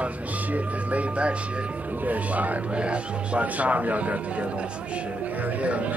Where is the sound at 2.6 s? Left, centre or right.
Right.